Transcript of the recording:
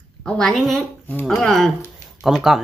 เอาหวานนิดๆ อร่อย กลมกล่อม